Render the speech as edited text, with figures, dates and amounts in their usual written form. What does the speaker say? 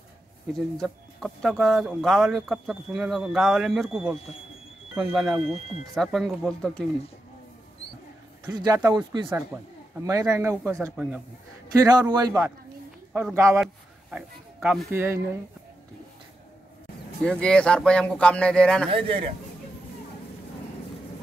फिर जब कब तक गाँव वाले कब तक सुनेगा? गाँव वाले मेरे को बोलता सरपंच बना, उसको सरपंच को बोलता क्यों नहीं, फिर जाता उसको ही सरपंच, मैं रहेंगा ऊपर सरपंच अपने, फिर और वही बात, और गाँव वाले काम किया ही नहीं। क्योंकि ये सरपंच हमको काम नहीं दे रहा ना। नहीं दे रहा।